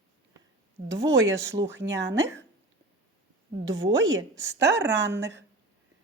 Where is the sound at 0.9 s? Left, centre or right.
Centre.